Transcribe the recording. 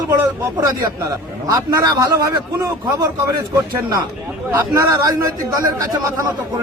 বড় অপরাধী আপনারা। আপনারা ভালোভাবে কোনো খবর কভারেজ করছেন না, আপনারা রাজনৈতিক দলের কাছে মাথা নত করে।